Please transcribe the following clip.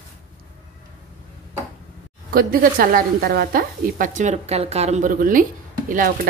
కొద్దిగా చల్లారిన తర్వాత ఈ పచ్చిమిరపకాయల కారం బొరుగుల్ని ఇలా ఒక